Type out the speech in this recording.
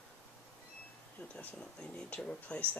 You'll definitely need to replace